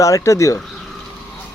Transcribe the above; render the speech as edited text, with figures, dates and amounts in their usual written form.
আরেকটা দিও।